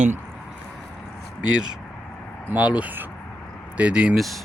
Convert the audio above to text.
Bir malus dediğimiz.